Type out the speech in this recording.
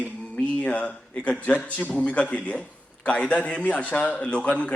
मी एका जजची भूमिका केली आहे. कायदा नेहमी अशा लोकांकडे.